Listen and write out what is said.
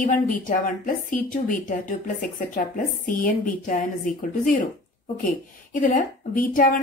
C1 beta 1 plus C2 beta 2 plus etcetera plus Cn beta n is equal to 0. Okay, ഇതിൽ beta 1.